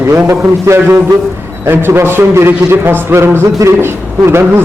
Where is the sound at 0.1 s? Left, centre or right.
Right.